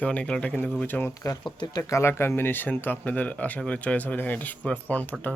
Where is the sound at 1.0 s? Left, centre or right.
Left.